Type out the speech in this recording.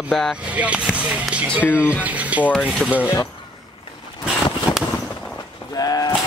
Back 2, 4, and kaboom.